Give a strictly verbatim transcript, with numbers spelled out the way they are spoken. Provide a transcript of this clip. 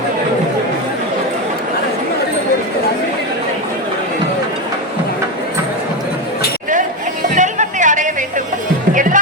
செல்வத்தை அடைய வேண்டும். எல்லா.